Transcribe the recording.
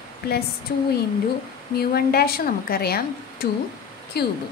Plus two into mu one dash നമുക്കറിയാം to cube.